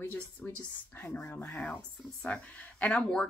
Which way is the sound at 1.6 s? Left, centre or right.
Centre.